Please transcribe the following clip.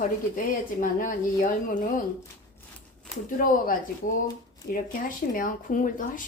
버리기도 해야지만은 이 열무는 부드러워 가지고 이렇게 하시면 국물도 훨씬.